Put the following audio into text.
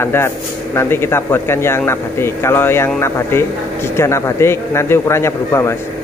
Standar. Nanti kita buatkan yang Nabatik. Kalau yang Nabatik, Giga Nabatik, nanti ukurannya berubah, Mas.